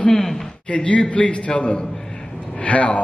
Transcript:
Can you please tell them how